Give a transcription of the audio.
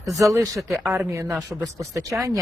Залишити армію нашу без постачання.